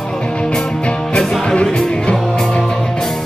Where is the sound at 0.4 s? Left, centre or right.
Centre.